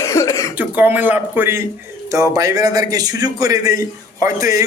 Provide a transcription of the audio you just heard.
একটু কমে লাভ করি, তো ভাই বেড়াদারকে সুযোগ করে দেই, হয়তো এই।